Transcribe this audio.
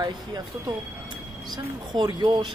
Έχει αυτό το σαν χωριό,